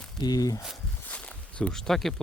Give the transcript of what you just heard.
I cóż, takie.